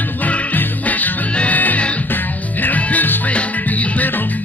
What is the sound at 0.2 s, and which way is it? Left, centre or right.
Music, left.